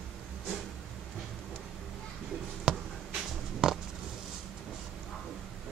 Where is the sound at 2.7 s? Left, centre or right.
Centre.